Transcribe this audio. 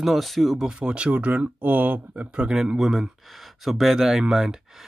Not suitable for children or pregnant women, so bear that in mind.